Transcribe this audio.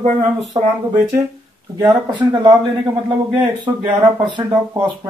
रुपए में हम उस सामान को बेचें तो 11% का लाभ लेने का मतलब हो गया 111% ऑफ कॉस्ट।